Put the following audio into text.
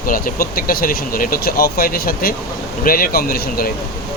করা আছে। প্রত্যেকটা শাড়ি সুন্দর। এটা হচ্ছে অফ হোয়াইটের সাথে রেডের কম্বিনেশন করে।